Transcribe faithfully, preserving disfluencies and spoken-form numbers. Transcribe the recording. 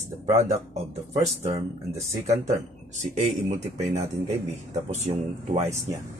The product of the first term and the second term. Si A, i-multiply natin kay B, tapos yung twice niya.